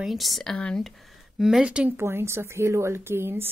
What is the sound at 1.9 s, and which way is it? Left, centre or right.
A woman's voice, right.